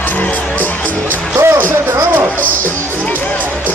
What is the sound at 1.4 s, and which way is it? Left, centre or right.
Music, right.